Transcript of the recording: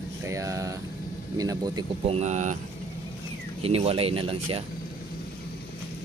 Kaya minabuti ko pong hiniwalay na lang siya.